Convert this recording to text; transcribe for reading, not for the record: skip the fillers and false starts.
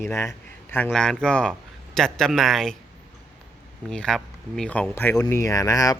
นะ ทางร้านก็จัดจำหน่าย มีครับ มีของ Pioneer นะครับ